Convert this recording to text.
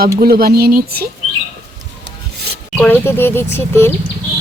চপগুলো বানিয়ে নিচ্ছি। কড়াইতে দিয়ে দিচ্ছি তেল।